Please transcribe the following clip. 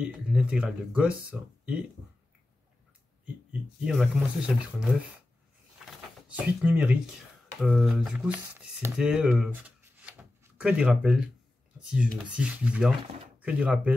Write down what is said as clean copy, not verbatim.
L'intégrale de Gauss et on a commencé le chapitre 9, suite numérique. Du coup, c'était que des rappels, si je puis dire, que des rappels.